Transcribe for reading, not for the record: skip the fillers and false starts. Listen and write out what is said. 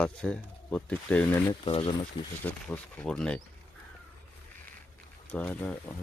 আছে প্রত্যেকটা ইউনিয়নে, তারা যেন কৃষকের খোঁজ খবর নেয়, তাহলে।